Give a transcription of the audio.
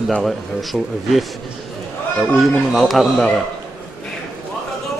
Дагы ушул ВЕФ уюмунун алкагындагы.